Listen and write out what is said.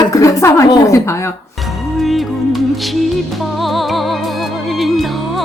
그 가사만 기억이 나요. 붉은 깃발.